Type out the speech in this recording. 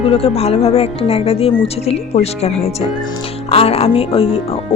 ভালোভাবে একটা ন্যাকড়া দিয়ে মুছে দিলে পরিষ্কার হয়ে যায়। আর আমি ওই